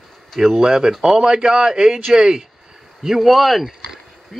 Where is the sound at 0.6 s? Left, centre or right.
Centre.